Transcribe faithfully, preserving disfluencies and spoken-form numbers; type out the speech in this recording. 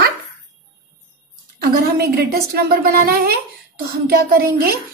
अगर हमें greatest number बनाना है तो हम क्या करेंगे?